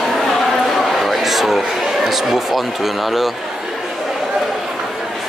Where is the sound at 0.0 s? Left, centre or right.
Centre.